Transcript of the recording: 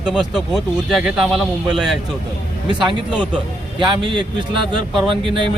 नतमस्तक होत ऊर्जा घेत आम्हाला मुंबईला यायचं होतं. मी सांगितलं होतं की आम्ही 21ला जर परवानगी नाही.